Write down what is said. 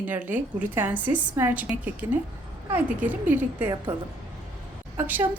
Peynirli, glutensiz mercimek kekini haydi gelin birlikte yapalım. Akşam.